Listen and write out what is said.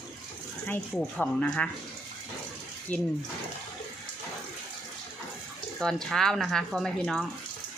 ให้ปู่ผ่องนะคะ กิน ตอนเช้านะคะพ่อแม่พี่น้อง